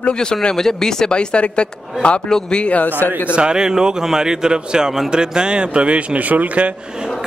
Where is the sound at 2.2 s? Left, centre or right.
Centre.